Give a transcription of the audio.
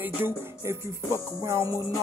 They do. If you fuck around with